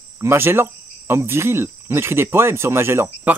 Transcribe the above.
Magellan, homme viril, on écrit des poèmes sur Magellan.